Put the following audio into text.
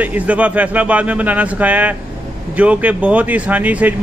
इस दफ़ा फैसलाबाद में बनाना सिखाया है, जो कि बहुत ही आसानी से।